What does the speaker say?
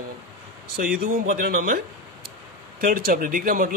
So இதுவும் பார்த்தீங்கன்னா நம்ம தேர்ட் சாப்டர் டிக்னாமெட்ரியில்.